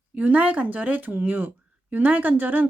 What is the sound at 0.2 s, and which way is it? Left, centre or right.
Speech, right.